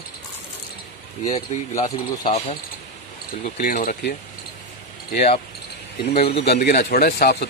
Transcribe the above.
ये एक तो गिलास बिल्कुल साफ है, बिल्कुल क्लीन हो रखी है। ये आप इनमें बिल्कुल गंदगी ना छोड़ें, साफ।